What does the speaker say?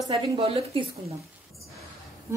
Serving బౌల్లోకి తీసుకుందాం.